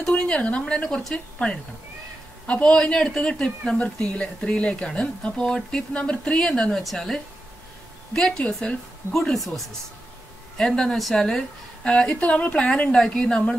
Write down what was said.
തുനിഞ്ഞിറങ്ങുക, നമ്മൾ തന്നെ കുറച്ച് പണിയെടുക്കണം. അപ്പോൾ ഇനി അടുത്തത് ടിപ്പ് നമ്പർ 3ലേക്കാണ്. അപ്പോൾ ടിപ്പ് നമ്പർ 3 എന്താണെന്ന് വെച്ചാൽ get yourself good resources. എന്താണെന്ന് വെച്ചാൽ ഇപ്പം നമ്മൾ പ്ലാൻ ഉണ്ടാക്കി നമ്മൾ.